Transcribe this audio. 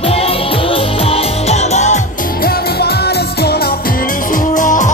Everybody's gonna feel it right.